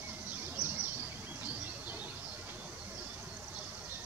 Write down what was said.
(no speech)